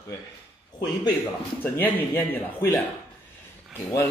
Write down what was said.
对，混一辈子了，这年纪了，回来了，给我。